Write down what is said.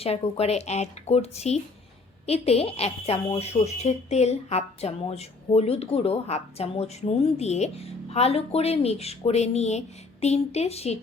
Pressure কুকারে add করছি। এতে 1 চামচ সর্ষের তেল, হাফ চামচ হলুদ গুঁড়ো, হাফ চামচ নুন দিয়ে ভালো করে মিক্স করে নিয়ে 3টে সিটি।